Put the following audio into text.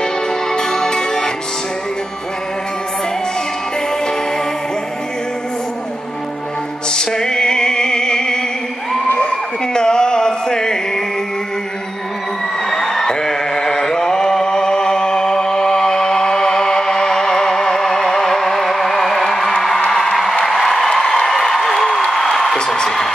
You say it best when you say nothing at all. Köszönöm szépen!